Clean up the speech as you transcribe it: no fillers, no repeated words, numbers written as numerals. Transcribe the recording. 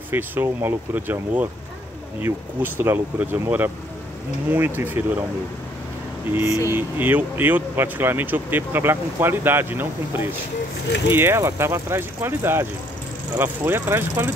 Fechou Uma Loucura de Amor e o custo da Loucura de Amor era muito inferior ao meu. E eu particularmente optei por trabalhar com qualidade, não com preço. E ela estava atrás de qualidade. Ela foi atrás de qualidade.